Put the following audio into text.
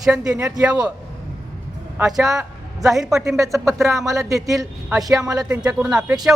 देण्यात यावं, अशा जाहीर पाठिंब्याचं पत्र आम्हाला देतील अशी आम्हाला त्यांच्याकडून अपेक्षा.